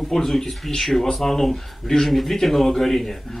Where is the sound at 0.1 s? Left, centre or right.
Centre.